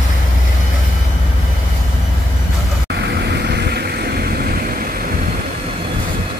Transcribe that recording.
(no speech)